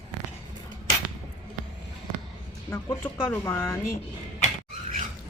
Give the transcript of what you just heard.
나 고춧가루 많이.